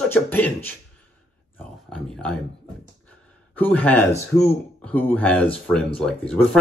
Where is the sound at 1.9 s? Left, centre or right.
Centre.